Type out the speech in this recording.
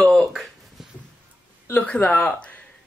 Look at that.